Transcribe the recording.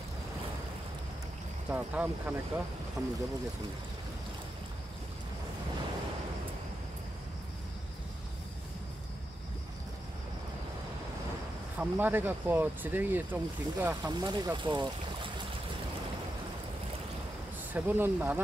자, 다음 칸에 거 한번 여보겠습니다. 한 마리 갖고 지렁이 좀 긴 거 한 마리 갖고 세 번은 나눠.